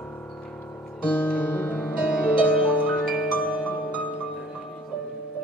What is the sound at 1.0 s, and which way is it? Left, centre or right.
Music, left.